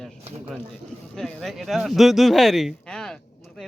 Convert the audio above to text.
মনে করেন যে এটা দুই ভাইয়েরই। হ্যাঁ, মনে করেন।